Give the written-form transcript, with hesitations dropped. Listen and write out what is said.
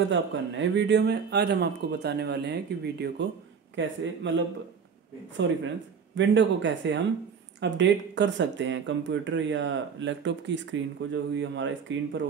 स्वागत है आपका नए वीडियो में। आज हम आपको बताने वाले हैं कि वीडियो को कैसे, मतलब sorry friends, window को कैसे हम अपडेट कर सकते हैं कंप्यूटर या लैपटॉप की स्क्रीन को, जो हुई हमारा स्क्रीन पर।